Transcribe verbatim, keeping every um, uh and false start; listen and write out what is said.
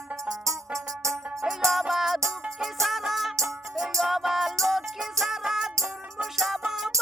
এই অবা দুঃখী সারা, এই অবা লক্ষ্মী সারা দুর্মুষা।